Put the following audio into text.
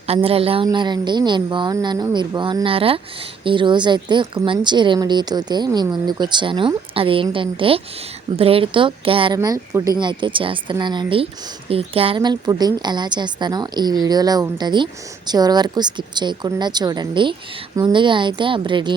అందరు ఎలా ఉన్నారండి? నేను బాగున్నాను, మీరు బాగున్నారా? ఈరోజు అయితే ఒక మంచి రెమెడీతో మీ ముందుకు వచ్చాను. అదేంటంటే బ్రెడ్తో క్యారమెల్ పుడ్డింగ్ అయితే చేస్తున్నానండి. ఈ క్యారమెల్ పుడ్డింగ్ ఎలా చేస్తానో ఈ వీడియోలో ఉంటుంది, చివరి వరకు స్కిప్ చేయకుండా చూడండి. ముందుగా అయితే ఆ బ్రెడ్.